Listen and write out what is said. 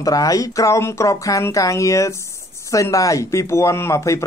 ន្តរាយក្រោមក្របខ័ណ្ឌការងារសេនដាយ2025។